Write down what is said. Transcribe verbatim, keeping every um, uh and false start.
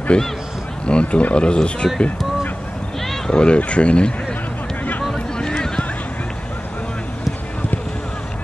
Known to others as Chippy, over there training.